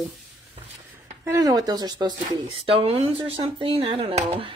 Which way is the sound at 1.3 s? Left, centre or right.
Right.